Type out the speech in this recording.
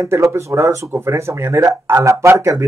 López Obrador en su conferencia mañanera, a la par que advirtió.